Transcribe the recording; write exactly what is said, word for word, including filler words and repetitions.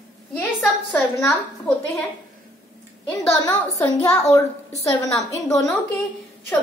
ये सब सर्वनाम होते हैं। इन दोनों संज्ञा और सर्वनाम, इन दोनों के शब्द।